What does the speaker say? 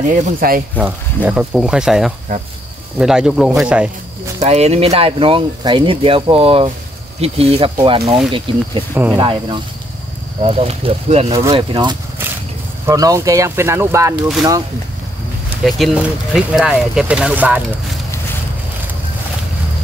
อันนี้เพิ่งใส่ เนาะเดี๋ยวค่อยปรุงค่อยใส่เนาะ ครับ เวลายกลงค่อยใส่ ใส่นี่ไม่ได้พี่น้องใส่นิดเดียวพอพิธีครับเพราะว่าน้องแกกินเผ็ดไม่ได้พี่น้อง เราต้องเผื่อเพื่อนเราด้วยพี่น้อง เพราะน้องแกยังเป็นอนุบาลอยู่พี่น้อง แกกินพริกไม่ได้แกเป็นอนุบาลอยู่